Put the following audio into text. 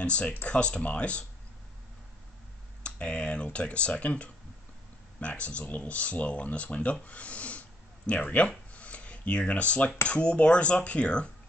And say customize. And it'll take a second. Max is a little slow on this window. There we go. You're going to select toolbars up here.